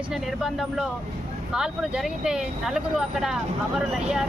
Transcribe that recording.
నిర్బంధంలో కాల్పులు జరిగితే నలుగురు అక్కడ అమరులయ్యారు.